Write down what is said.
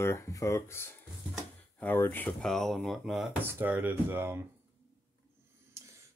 Folks, Howard Chappell and whatnot, started.